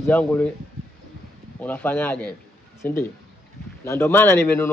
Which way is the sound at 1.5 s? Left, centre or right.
Centre.